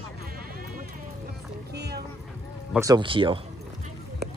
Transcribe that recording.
บักส้มเขียว